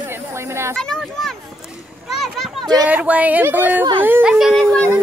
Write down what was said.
Getting flaming ass. I know which one. Guys, back up. Red, white, and blue, blue. Let's do this one.